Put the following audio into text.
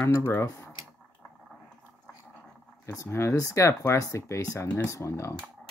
On the roof. Got some, this has got a plastic base on this one though.